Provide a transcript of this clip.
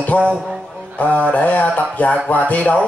Thu để tập dượt và thi đấu.